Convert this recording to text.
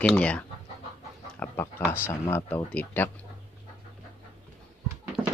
Mungkin ya, apakah sama atau tidak.